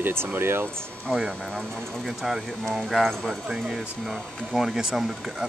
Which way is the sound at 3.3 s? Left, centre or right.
Centre.